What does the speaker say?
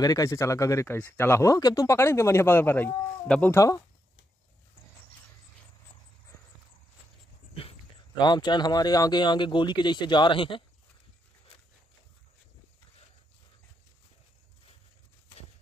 गगरे कैसे चला, गगरे कैसे चला हो कि तुम पकड़ेंगे मनिया पकड़ पर रही डब्बा उठाओ। रामचरण हमारे आगे आगे गोली के जैसे जा रहे हैं।